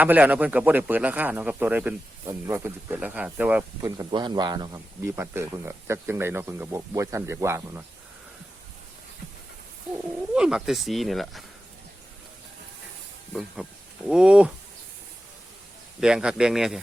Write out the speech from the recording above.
ามไปแล้วเนาะเพิ่นก็บ่ได้เปิดราคาเนาะครับตัวใดเป็นอันว่าเพิ่นสิเปิดราคาแต่ว่าเพิ่นคันบ่ทันว่าเนาะครับบีมาเตอร์เพิ่นก็จักจังไดเนาะเพิ่นก็บ่ทันอยากว่าเพิ่นว่า โอ้ยมักแต่สีนี่ล่ะ เบิ่งครับโอ้ แดงคักแดงแน่แท้